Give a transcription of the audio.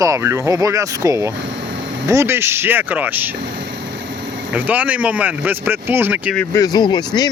Ставлю обов'язково. Буде ще краще. В даний момент без предплужників і без углоснімів.